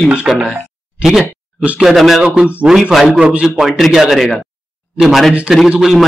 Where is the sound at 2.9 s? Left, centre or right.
Centre.